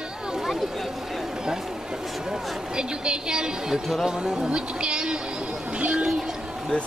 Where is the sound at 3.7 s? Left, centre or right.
Centre.